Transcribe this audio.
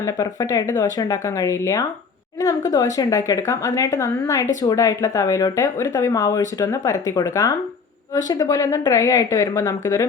നല്ല പെർഫെക്റ്റ് ആയിട്ട് ദോശ ഉണ്ടാക്കാൻ കഴിയില്ല. ഇനി നമുക്ക് ദോശ ഉണ്ടാക്കിയെടുക്കാം. അതിനായിട്ട് നന്നായിട്ട് ചൂടായിട്ടുള്ള തവയിലോട്ട് ഒരു തവി മാവ് ഒഴിച്ചിട്ടൊന്ന് പരത്തി കൊടുക്കാം. ദോശ ഇതുപോലെ ഒന്ന് ഡ്രൈ ആയിട്ട് വരുമ്പോൾ നമുക്കിതൊരു